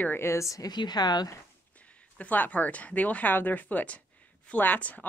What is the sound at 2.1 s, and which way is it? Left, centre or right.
A woman's voice, left.